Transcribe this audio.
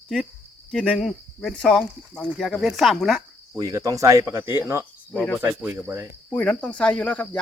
กรีดหนึ่งเว้นสองบางเทียก็เว้นสามพุ่นละ ปุ๋ยก็ต้องใส่ปกติเนาะบ่ใส่ปุ๋ยก็บ่ได้ ปุ๋ยนั้นต้องใส่อยู่แล้วครับ